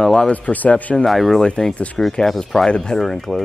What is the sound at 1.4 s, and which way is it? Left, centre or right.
Speech, centre.